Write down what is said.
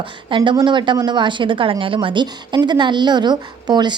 2-3 വട്ടം ഒന്ന് വാഷ് ചെയ്ത് കളഞ്ഞാലും മതി. എന്നിട്ട് നല്ലൊരു പോളിഷ്.